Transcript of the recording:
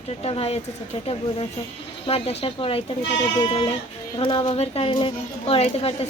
ছোট একটা ভাই আছে, ছোট একটা বোন আছে। মাদ্রাসায় পড়াইতাম তাদের দুজনে, এখন অভাবের কারণে পড়াইতে পারতেছি।